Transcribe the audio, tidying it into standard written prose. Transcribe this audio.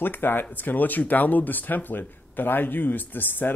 Click that. It's going to let you download this template that I use to set